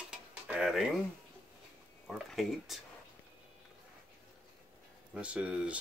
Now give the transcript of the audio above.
Adding our paint. This is